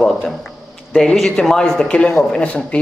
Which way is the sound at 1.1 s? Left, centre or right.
Centre.